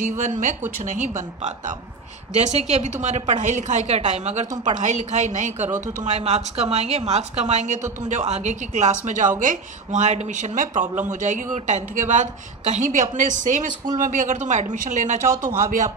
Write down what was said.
जीवन में कुछ नहीं बन पाता। जैसे कि अभी तुम्हारे पढ़ाई लिखाई का टाइम, अगर तुम पढ़ाई लिखाई नहीं करो तो तुम्हारे मार्क्स कम आएंगे, मार्क्स कम आएंगे तो तुम जब आगे की क्लास में जाओगे वहाँ एडमिशन में प्रॉब्लम हो जाएगी, क्योंकि 10th के बाद कहीं भी अपने सेम स्कूल में भी अगर तुम एडमिशन लेना चाहो तो वहाँ भी आपको।